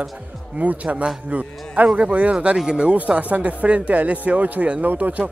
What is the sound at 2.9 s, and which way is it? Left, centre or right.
Speech, right.